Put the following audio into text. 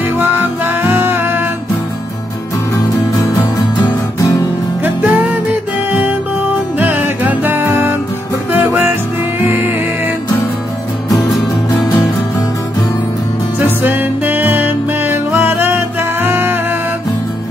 Sesenen melwaradan.